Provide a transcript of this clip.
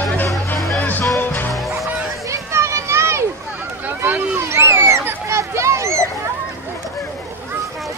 Wissel.